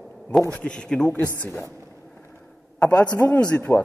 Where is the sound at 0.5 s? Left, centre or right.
Centre.